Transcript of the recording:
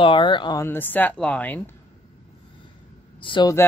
On the set line so that